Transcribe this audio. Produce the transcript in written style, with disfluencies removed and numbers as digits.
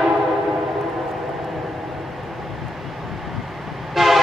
(no speech)